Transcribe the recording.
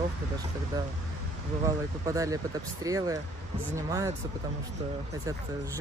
Даже когда бывало и попадали под обстрелы, занимаются, потому что хотят жить.